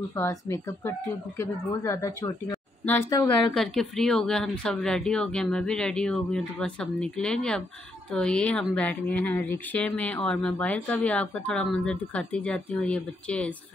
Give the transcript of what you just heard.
ख़ास मेकअप करती हूँ क्योंकि अभी बहुत ज़्यादा छोटी हूँ। नाश्ता वगैरह करके फ्री हो गया, हम सब रेडी हो गए, मैं भी रेडी हो गई हूँ, तो बस हम निकलेंगे अब। तो ये हम बैठ गए हैं रिक्शे में और मैं बाहर का भी आपको थोड़ा मंज़र दिखाती जाती हूँ। ये बच्चे।